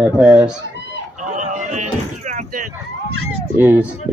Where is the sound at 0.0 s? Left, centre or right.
Centre.